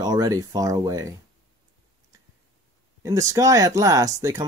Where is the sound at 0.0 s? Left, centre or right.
Centre.